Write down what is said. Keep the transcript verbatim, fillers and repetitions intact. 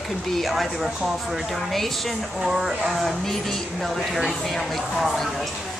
It could be either a call for a donation or a needy military family calling us.